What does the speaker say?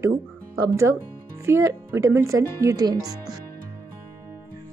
To absorb fewer vitamins and nutrients.